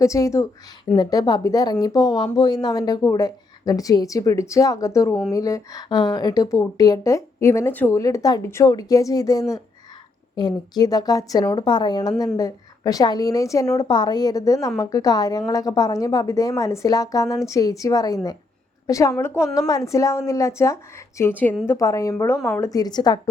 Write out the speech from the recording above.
ചെയ്തു. എന്നിട്ട് ബബിത ഇറങ്ങി പോവാൻ പോയിന്ന് അവന്റെ കൂടെ. എന്നിട്ട് ചേച്ചി പിടിച്ച് അകത്ത് റൂമിൽ ഇട്ട് പൂട്ടിയിട്ട് ഇവനെ ചൂലെടുത്ത് അടിച്ചോടിക്കുക ചെയ്തേന്ന്. എനിക്കിതൊക്കെ അച്ഛനോട് പറയണമെന്നുണ്ട്. പക്ഷെ അലീനേച്ചി എന്നോട് പറയരുത്, നമുക്ക് കാര്യങ്ങളൊക്കെ പറഞ്ഞ് ബബിതയെ മനസ്സിലാക്കാമെന്നാണ് ചേച്ചി പറയുന്നത്. പക്ഷെ അവൾക്കൊന്നും മനസ്സിലാവുന്നില്ല അച്ഛാ. ചേച്ചി എന്ത് പറയുമ്പോഴും അവൾ തിരിച്ച് തട്ടു.